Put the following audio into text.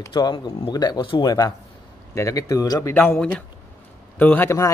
Cho một cái đệm cao su này vào để cho cái từ nó bị đau nhá. Từ 220.